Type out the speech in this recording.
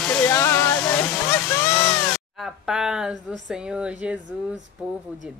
Criada. A paz do Senhor Jesus, povo de